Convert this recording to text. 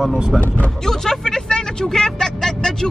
No Spanish girl. You just finished saying that you give that you.